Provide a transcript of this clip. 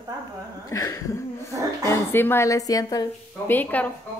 Encima le sienta el pícaro.